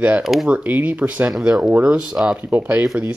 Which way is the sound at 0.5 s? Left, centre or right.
Right.